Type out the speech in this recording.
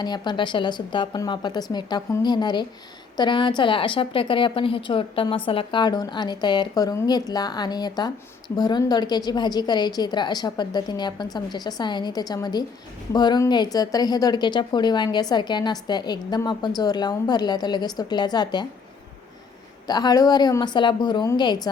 आणि आपण रशालासुद्धा आपण मापातच मीठ टाकून घेणार आहे. तर चला, अशा प्रकारे आपण हे छोटा मसाला काढून आणि तयार करून घेतला. आणि आता भरून दोडक्याची भाजी करायची, तर अशा पद्धतीने आपण चमच्याच्या साहाय्याने त्याच्यामध्ये भरून घ्यायचं. तर हे दोडक्याच्या फोडी वांग्यासारख्या नसत्या, एकदम आपण जोर लावून भरल्या तर लगेच तुटल्या जात्या. तर हळूवार मसाला भरून घ्यायचा.